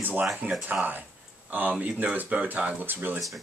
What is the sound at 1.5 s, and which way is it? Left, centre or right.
Speech, right.